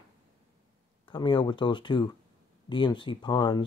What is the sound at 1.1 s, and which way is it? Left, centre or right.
Speech, centre.